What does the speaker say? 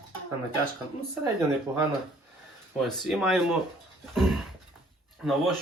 Така натяжка, ну, середня, непогана. Ось, і маємо на.